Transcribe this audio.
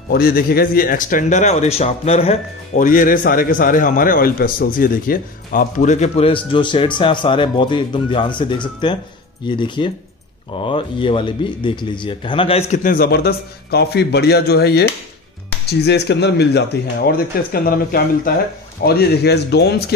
और ये देखिए गाइस, ये एक्सटेंडर है और ये शार्पनर है और ये रहे सारे के सारे हमारे ऑयल पेस्टल्स। ये देखिए आप पूरे के पूरे जो शेड्स हैं आप सारे बहुत ही एकदम ध्यान से देख सकते हैं। ये देखिए और ये वाले भी देख लीजिए। कहना गाइस कितने जबरदस्त, काफी बढ़िया जो है ये चीजें इसके अंदर मिल जाती हैं। और देखते हैं इसके अंदर हमें क्या मिलता है। और ये देखिए गाइस, डोम्स की।